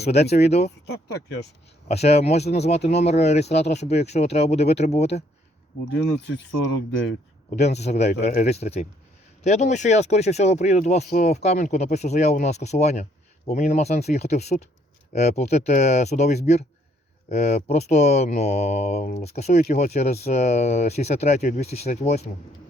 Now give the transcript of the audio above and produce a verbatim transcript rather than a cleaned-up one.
Ведеться відео? Так, так, я ж. А ще можете назвати номер реєстратора, щоб якщо треба буде витребувати? одинадцять сорок дев'ять. одинадцять сорок дев'ять Так. реєстраційний. То я думаю, що я скоріше всього приїду до вас в Кам'янку, напишу заяву на скасування, бо мені нема сенсу їхати в суд, е, платити судовий збір. Е, Просто ну, скасують його через е, шістдесят третю і двісті шістдесят восьму.